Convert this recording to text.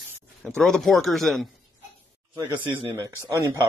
And throw the porkers in. Let's make a seasoning mix. Onion powder.